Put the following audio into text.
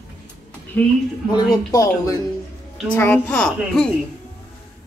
Please Hollywood Bowl in Tower Park Pool.